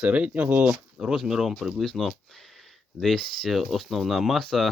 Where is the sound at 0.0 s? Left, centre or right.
Right.